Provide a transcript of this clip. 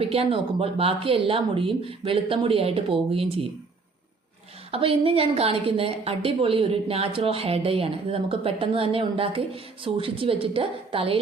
കറുപ്പിക്കാൻ നോക്കുമ്പോൾ ബാക്കി എല്ലാ മുടിയും വെളുത്ത മുടിയായിട്ട് പോവുകയും ചെയ്യും. അപ്പോൾ ഇന്ന് ഞാൻ കാണിക്കുന്ന അടിപൊളി ഒരു natural hair dye ആണ്. ഇത് നമുക്ക് പെട്ടെന്ന് തന്നെ ഉണ്ടാക്കി സൂക്ഷിച്ച് വെച്ചിട്ട് തലയിൽ